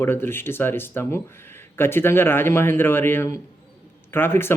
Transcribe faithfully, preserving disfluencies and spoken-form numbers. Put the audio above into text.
కూడా దృష్టి సారిస్తాము. ఖచ్చితంగా రాజమహేంద్రవరం ట్రాఫిక్.